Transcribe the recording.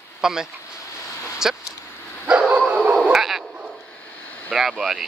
Πάμε. Τσεπ. Μπράβο, Άρη.